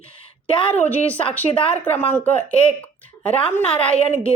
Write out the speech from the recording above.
त्या रोजी साक्षीदार क्रमांक 1 रामनारायण.